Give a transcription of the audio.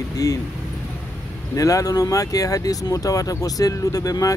الدين. Nelaaɗo no maaki e hadis mo tawata ko selluɗo, ɓe maaki.